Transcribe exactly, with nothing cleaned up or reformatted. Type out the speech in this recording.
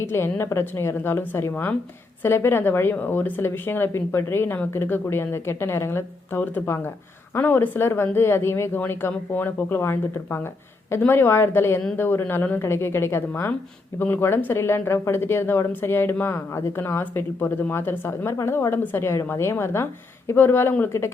வீட்டில் என்ன பிரச்சனை இருந்தாலும் சரிம்மா, சில பேர் அந்த வழி ஒரு சில விஷயங்களை பின்பற்றி நமக்கு இருக்கக்கூடிய அந்த கெட்ட நேரங்களை தவிர்த்துப்பாங்க. ஆனால் ஒரு சிலர் வந்து அதையுமே கவனிக்காமல் போன போக்கில் வாழ்ந்துட்டு இருப்பாங்க. இது மாதிரி வாழறதால எந்த ஒரு நலனும் கிடைக்கவே கிடைக்காதுமா. இப்போ உங்களுக்கு உடம்பு சரியில்லைன்ற படுத்துகிட்டே இருந்தால் உடம்பு சரியாயிடுமா? அதுக்குன்னு ஹாஸ்பிட்டல் போகிறது, மாத்திரை சா இது மாதிரி பண்ணால் உடம்பு சரியாயிடும். அதே மாதிரி தான் இப்போ ஒரு வேளை உங்கள்கிட்ட.